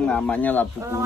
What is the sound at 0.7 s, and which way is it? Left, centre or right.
Speech, centre.